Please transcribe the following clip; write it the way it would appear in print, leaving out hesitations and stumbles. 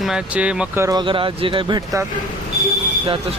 मॅचचे मकर वगैरे जे काही भेटतात त्याचं.